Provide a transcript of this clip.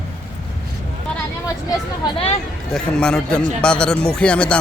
দেখেন মানুষজন বাজারের মুখে আমি দাম।